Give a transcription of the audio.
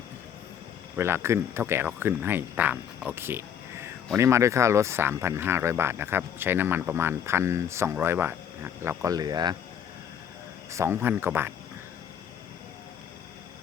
เวลาขึ้นเถ้าแก่ก็ขึ้นให้ตาม โอเค วันนี้มาด้วยค่ารถ 3,500 บาทนะครับ ใช้น้ำมันประมาณ 1,200 บาทนะฮะเราก็เหลือ 2,000 กว่าบาท